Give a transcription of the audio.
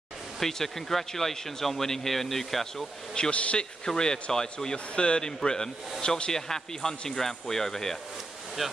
Peter, congratulations on winning here in Newcastle. It's your sixth career title, your third in Britain. It's obviously a happy hunting ground for you over here. Yeah,